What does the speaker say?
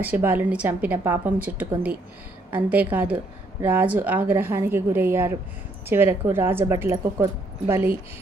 పసిబాలుని చంపిన పాపం చుట్టుకుంది. అంతేకాదు, రాజు ఆగ్రహానికి గురయ్యారు. చివరకు రాజభటులకు బలి.